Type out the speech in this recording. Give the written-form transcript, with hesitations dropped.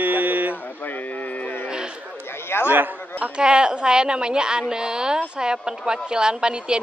Selamat pagi. Ya. Oke, saya namanya Anne, saya perwakilan panitia.